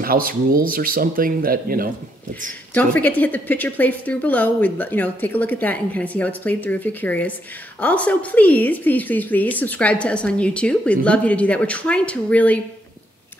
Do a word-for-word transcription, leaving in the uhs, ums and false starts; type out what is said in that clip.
House rules or something that, you know. It's good. Don't Forget to hit the picture playthrough below. We'd, you know, take a look at that and kind of see how it's played through if you're curious. Also, please, please, please, please subscribe to us on YouTube. We'd mm-hmm. love you to do that. We're trying to really